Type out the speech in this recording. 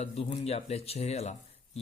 धुवून घ्या आपल्या चेहऱ्याला.